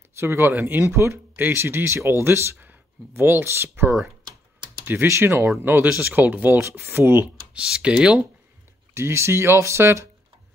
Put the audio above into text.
So we got an input, AC, DC, all this, volts per division, or no, this is called volts full scale, DC offset.